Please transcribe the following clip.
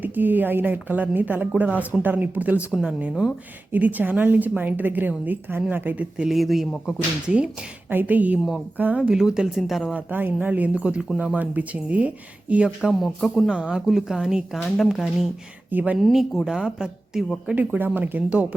చేతికి అయిన కలర్ని తలకు కూడా రాసుకుంటారని ఇప్పుడు తెలుసుకున్నాను నేను. ఇది ఛానల్ నుంచి మా ఇంటి దగ్గరే ఉంది, కానీ నాకైతే తెలియదు ఈ మొక్క గురించి. అయితే ఈ మొక్క విలువ తెలిసిన తర్వాత ఇన్నాళ్ళు ఎందుకు వదులుకున్నామా అనిపించింది. ఈ యొక్క మొక్కకున్న ఆకులు కానీ కాండం కానీ ఇవన్నీ కూడా ప్రతి ఒక్కటి కూడా మనకెంతో.